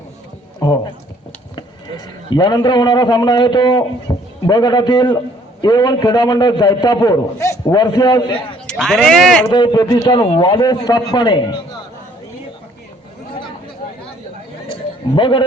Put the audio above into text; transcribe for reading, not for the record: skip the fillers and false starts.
हो, यानंतर होणारा सामना आहे तो ब गटातील A1 क्रीडा मंडळ जैतापूर वर्सेस वाघजाई प्रतिष्ठान वावे सातपाणे. ब गट.